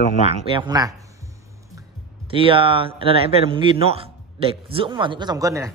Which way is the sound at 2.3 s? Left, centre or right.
Centre.